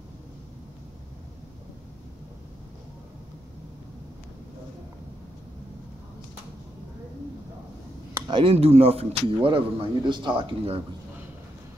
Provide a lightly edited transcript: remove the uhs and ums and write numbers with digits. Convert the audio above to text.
I didn't do nothing to you. Whatever, man. You're just talking garbage.